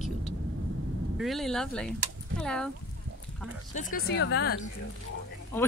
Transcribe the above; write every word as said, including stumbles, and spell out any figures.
Cute. Really lovely. Hello. Let's go see your van.